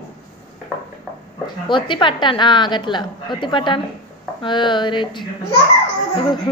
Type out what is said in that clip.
ఒత్తి పట్టాను. గట్లా ఒత్తి పట్టాను. రైట్.